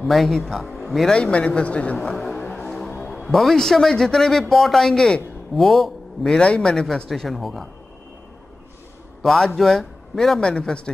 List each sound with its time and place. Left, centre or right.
0.0 s speech: centre
1.1 s speech: centre
2.0 s a man's voice: centre
9.2 s a man's voice: centre